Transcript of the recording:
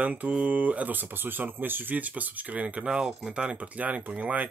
Portanto, a dou sempre a sugestão no começo dos vídeos para subscreverem o canal, comentarem, partilharem, ponham like.